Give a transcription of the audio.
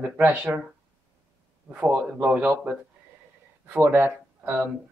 The pressure before it blows up, but before that,